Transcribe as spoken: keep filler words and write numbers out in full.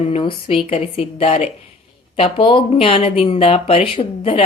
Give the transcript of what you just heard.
ಸ್ವೀಕರಿಸಿದ್ದಾರೆ. ತಪೋಜ್ಞಾನದಿಂದ ಪರಿಶುದ್ಧರ.